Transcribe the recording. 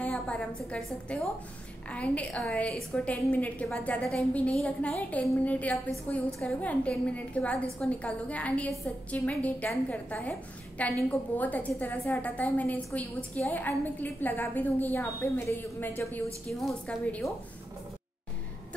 आप आराम से कर सकते हो। एंड इसको 10 मिनट के बाद, ज़्यादा टाइम भी नहीं रखना है, 10 मिनट आप इसको यूज़ करोगे एंड 10 मिनट के बाद इसको निकाल दोगे। एंड ये सच्ची में डिटैन करता है, टैनिंग को बहुत अच्छी तरह से हटाता है। मैंने इसको यूज किया है एंड मैं क्लिप लगा भी दूंगी यहाँ पे, मैं जब यूज की हूँ उसका वीडियो।